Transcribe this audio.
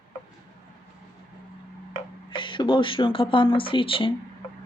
Şu boşluğun kapanması için.